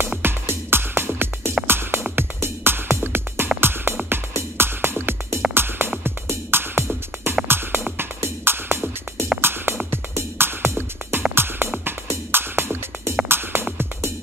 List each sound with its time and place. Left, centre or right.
0.2 s music: right